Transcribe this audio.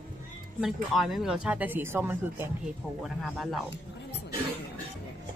มันคือ oil ไม่มีรสชาติแต่สีส้มมันคือแกงเทโพนะคะบ้านเรา